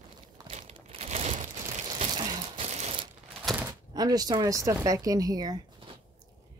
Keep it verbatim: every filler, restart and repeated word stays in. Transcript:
I'm just throwing this stuff back in here.